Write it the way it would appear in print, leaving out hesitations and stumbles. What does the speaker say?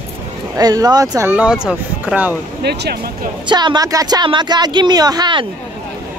A lot and lot of crowd. Chiamaka, Chiamaka, give me your hand.